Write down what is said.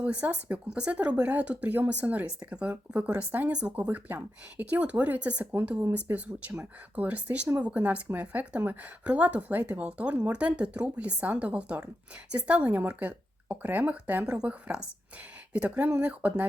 Засобів композитор обирає тут прийоми сонористики, використання звукових плям, які утворюються секундовими співзвуччями, колористичними виконавськими ефектами, фрулато флейти валторн, морденте труб, глісандо валторн, зіставленням окремих тембрових фраз, відокремлених одна.